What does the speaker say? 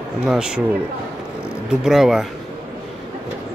Нашу Дубрава.